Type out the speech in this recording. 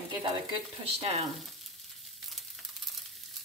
And give that a good push down.